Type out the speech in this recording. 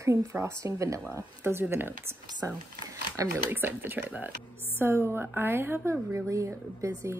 Cream frosting vanilla. Those are the notes. So I'm really excited to try that. So I have a really busy